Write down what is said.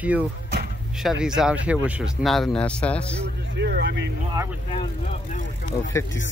Few Chevys out here, which was not an SS. We were just here. I mean, I was down and up. Now we're coming. Oh, 50.